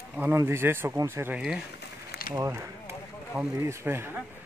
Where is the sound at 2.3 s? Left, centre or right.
Right.